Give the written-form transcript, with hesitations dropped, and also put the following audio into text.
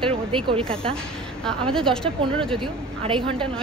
মধ্যেই কলকাতা। আমাদের 10টা 15, যদিও 2.5 ঘন্টা নয়।